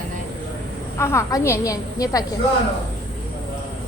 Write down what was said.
Ага, а nie, nie, nie takie.